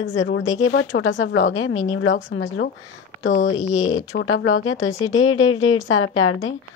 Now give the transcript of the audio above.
ज़रूर देखिए। बहुत छोटा सा व्लॉग है, मिनी व्लॉग समझ लो। तो ये छोटा व्लॉग है, तो इसे ढेर ढेर ढेर सारा प्यार दें।